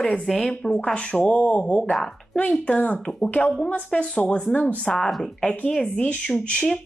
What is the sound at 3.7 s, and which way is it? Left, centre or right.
A woman's voice, left.